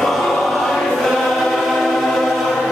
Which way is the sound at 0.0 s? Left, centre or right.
Centre.